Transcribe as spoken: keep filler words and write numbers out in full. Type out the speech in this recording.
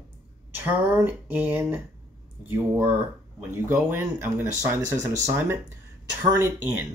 Turn in your, when you go in, I'm gonna assign this as an assignment, turn it in.